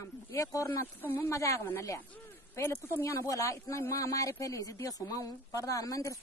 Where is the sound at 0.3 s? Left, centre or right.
Left.